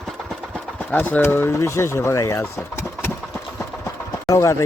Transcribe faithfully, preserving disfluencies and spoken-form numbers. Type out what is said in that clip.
असं विशेष आहे बघा हे असं. हो का आता.